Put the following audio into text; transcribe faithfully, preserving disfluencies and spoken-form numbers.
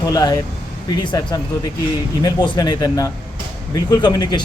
आहे. P D साहेब सांगत होते की ईमेल पोहोचले नाही त्यांना, बिलकुल कम्युनिकेशन.